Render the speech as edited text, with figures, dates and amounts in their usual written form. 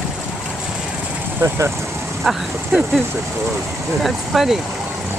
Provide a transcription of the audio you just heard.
That's funny.